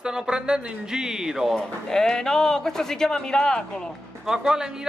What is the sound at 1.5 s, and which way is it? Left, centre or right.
A man's voice, centre.